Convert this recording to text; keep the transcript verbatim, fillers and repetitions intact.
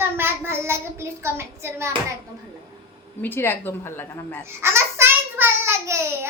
Math ভালো লাগে please comment করবে। আমার একদম ভালো লাগে না। মিঠির একদম ভালো লাগে না ম্যাথ। আমার সায়েন্স ভালো লাগে।